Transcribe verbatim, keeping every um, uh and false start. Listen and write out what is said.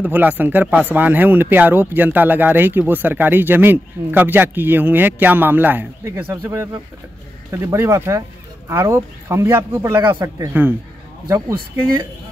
भोला शंकर पासवान है, उन पे आरोप जनता लगा रही कि वो सरकारी जमीन कब्जा किए हुए हैं, क्या मामला है? देखिए, सबसे बड़ी चलिए बड़ी बात है, आरोप हम भी आपके ऊपर लगा सकते हैं। जब उसके ये।